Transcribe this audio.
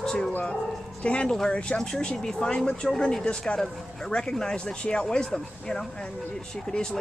To handle her. I'm sure she'd be fine with children. You just got to recognize that she outweighs them, and she could easily